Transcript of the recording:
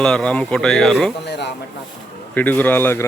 రామకోటయ్య గారు, పిడుగురాళ్ల.